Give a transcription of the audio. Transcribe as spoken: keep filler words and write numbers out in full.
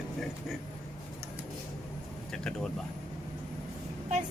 จะกระโดดบ่ ไป